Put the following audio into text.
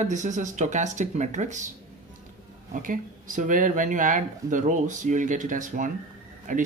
This is a stochastic matrix. Okay, so where when you add the rows, you will get it as 1.